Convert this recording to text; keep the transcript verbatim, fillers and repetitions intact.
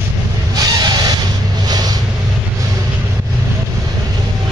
(no speech)